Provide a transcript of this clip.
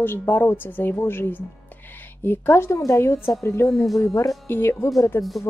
Бороться за его жизнь. И каждому дается определенный выбор, и выбор этот